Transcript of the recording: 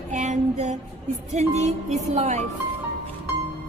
And extending its life.